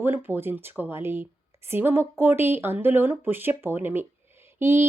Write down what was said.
పూజించుకోవాలి. శివముక్కోటి, అందులోనూ పుష్య పౌర్ణమి. ఈ